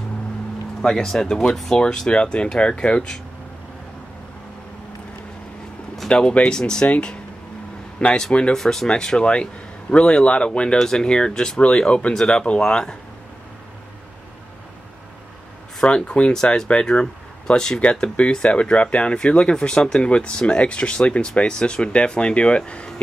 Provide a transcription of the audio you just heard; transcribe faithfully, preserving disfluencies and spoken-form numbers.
Like I said, the wood floors throughout the entire coach. Double basin sink. Nice window for some extra light. Really a lot of windows in here. It just really opens it up a lot. Front queen size bedroom. Plus you've got the booth that would drop down. If you're looking for something with some extra sleeping space, this would definitely do it.